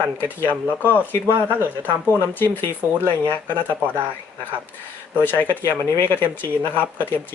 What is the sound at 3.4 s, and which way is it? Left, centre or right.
Speech, right.